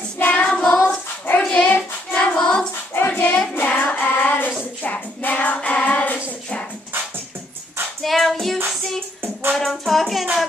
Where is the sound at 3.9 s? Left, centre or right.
Left.